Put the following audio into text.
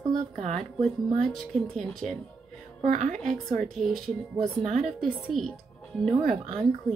Of God with much contention. For our exhortation was not of deceit, nor of unclean.